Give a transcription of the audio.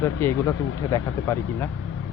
এগুলোতে উঠে দেখাতে পারি কিনা।